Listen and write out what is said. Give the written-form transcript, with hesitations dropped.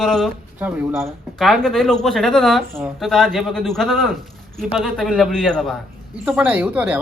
કરો છો? ચાલ, એવું લાગે. કારણ કે તમે ઉપર ચડ્યા હતા ને, તો તારા જે પગે દુખાતા હતા ને એ પગે તમે લબડી જતા બહાર. એ તો પણ એવું તો.